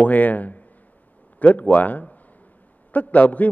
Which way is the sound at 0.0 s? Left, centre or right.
Left.